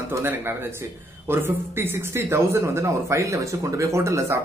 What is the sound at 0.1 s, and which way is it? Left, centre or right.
Speech, right.